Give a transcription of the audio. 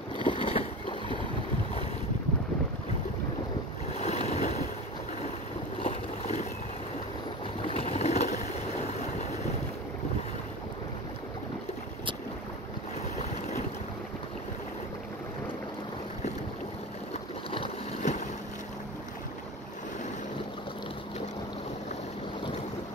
(no speech)